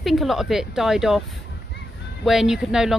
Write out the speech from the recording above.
I think a lot of it died off when you could no longer